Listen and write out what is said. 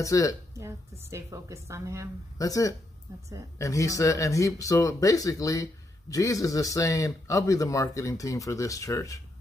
That's it. Yeah, to stay focused on him. That's it. That's it. And he said, so basically, Jesus is saying, I'll be the marketing team for this church.